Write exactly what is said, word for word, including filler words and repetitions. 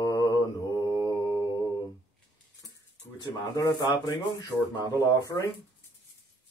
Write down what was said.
No. Kurze Mandala-Darbringung, Short Mandala Offering.